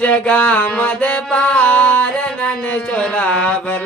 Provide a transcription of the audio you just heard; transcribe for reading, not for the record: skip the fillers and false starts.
जगामध्ये पार ज्ञानेश्वरा.